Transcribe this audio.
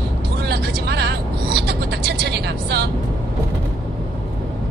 도를라 그지 마랑 꼬딱꼬딱 천천히 갑서.